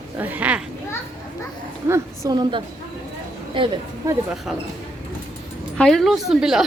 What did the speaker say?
Heh. Hah, sonunda. Evet, hadi bakalım. Hayırlı olsun Bilal.